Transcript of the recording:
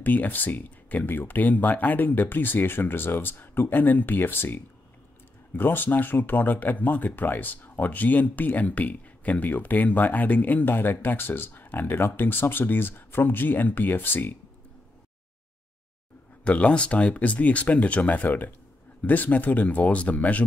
PFC can be obtained by adding depreciation reserves to NNPFC. Gross National Product at Market Price or GNPMP can be obtained by adding indirect taxes and deducting subsidies from GNPFC. The last type is the expenditure method. This method involves the measurement